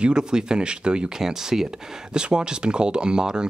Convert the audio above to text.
Beautifully finished, though you can't see it. This watch has been called a modern